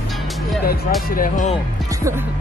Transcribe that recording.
Yeah. That dry shit at home.